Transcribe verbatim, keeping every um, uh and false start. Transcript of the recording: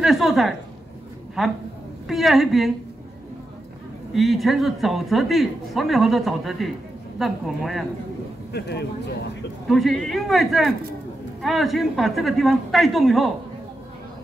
这个所在，和边仔彼边，以前是沼泽地，啥物叫做沼泽地？咱看模样，都是因为这样，阿星把这个地方带动以后。